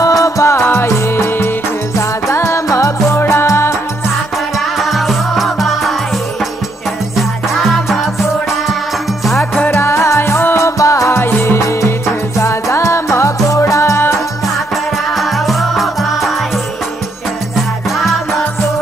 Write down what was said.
બાએઠ ઝાઝા મકોડા. સાખરાયો બાએઠ ઝાઝા મકોડા.